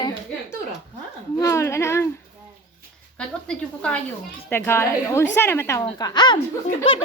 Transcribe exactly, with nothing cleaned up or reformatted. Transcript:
Ito ra ha. Ngol ana. Kanot na jud ko kayo. Daghan. Unsa na matawong ka? Am, hubad.